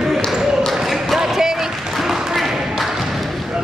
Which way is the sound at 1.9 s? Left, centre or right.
Centre.